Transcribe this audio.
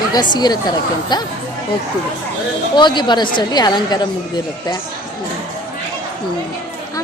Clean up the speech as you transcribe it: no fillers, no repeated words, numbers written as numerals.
ಈಗ ಸೀರೆ ತರೋಕ್ಕೆ ಅಂತ ಹೋಗ್ತೀವಿ. ಹೋಗಿ ಬರೋಷ್ಟರಲ್ಲಿ ಅಲಂಕಾರ ಮುಗಿದಿರುತ್ತೆ.